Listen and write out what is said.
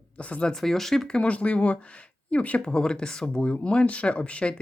Осознати свої ошибки, можливо, і взагалі поговорити з собою. Менше общайтесь.